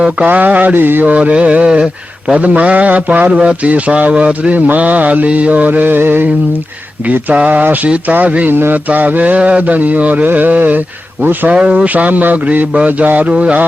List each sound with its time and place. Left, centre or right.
0.3 s mantra: right
1.0 s speech: right
4.5 s mantra: right
7.3 s speech: right
7.6 s mantra: right
8.0 s speech: right
8.4 s mantra: right
8.7 s speech: right
10.3 s mantra: right
11.5 s speech: right
11.9 s mantra: right
13.1 s speech: right